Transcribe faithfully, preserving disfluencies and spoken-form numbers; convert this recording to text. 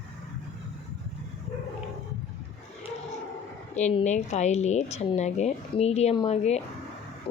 ಎಣ್ಣೆ ಕಾಯಲಿ ಚೆನ್ನಾಗಿ, ಮೀಡಿಯಮ್ಮಾಗೆ.